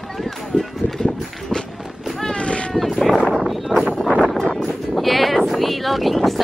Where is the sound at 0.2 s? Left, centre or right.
Centre.